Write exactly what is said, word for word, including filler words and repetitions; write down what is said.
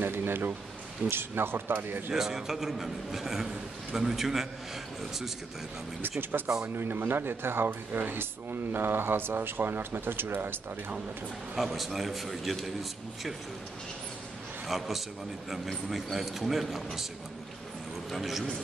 Է լինելու, ինչ նախորդ տարի էր։ Ես ենթադրում եմ, բնությունը ցույց կտա այդ ամենը։ Իսկ ինչպես կարող է նույնը մնալ, եթե հարյուր հիսուն հազար խորանարդ մետր ջուր է այս տարի հանվելու։ Հա, բայց նաև գետերից մուտքեր Արփա-Սևանի, մենք ունենք նաև թունել Արփա-Սևան, որ տանի ջուր։